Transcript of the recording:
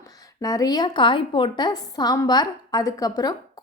நிறையா காய் போட்ட சாம்பார், அதுக்கப்புறம்.